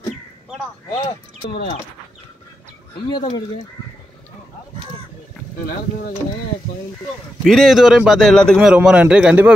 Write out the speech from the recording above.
கம்மியாக தான் இருக்கு. வீடியோ இதுவரையும் பார்த்த எல்லாத்துக்குமே ரொம்ப நன்றி. கண்டிப்பாக.